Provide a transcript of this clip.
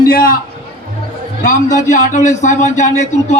India Ramdasji Athawale साहेबांच्या नेतृत्वात.